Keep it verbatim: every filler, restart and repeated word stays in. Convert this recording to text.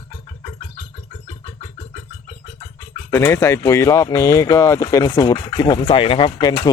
ตัวนี้ใส่ปุ๋ยรอบนี้ก็จะเป็นสูตรที่ผมใส่นะครับ เป็นสูตร